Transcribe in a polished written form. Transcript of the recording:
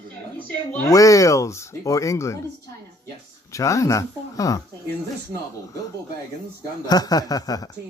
You say what? Wales or England? What is China? Yes. China. Huh. In this novel, Bilbo Baggins, Gandalf, and 14